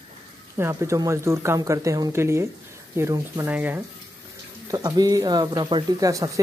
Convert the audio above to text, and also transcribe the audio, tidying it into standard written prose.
यहाँ पे जो मजदूर काम करते हैं उनके लिए ये रूम्स बनाए गए हैं। तो अभी प्रॉपर्टी का सबसे